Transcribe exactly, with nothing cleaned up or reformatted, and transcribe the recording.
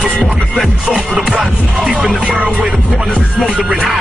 Squad legends off of the blocks. Deep in the burrow where the corners are smoldering hot.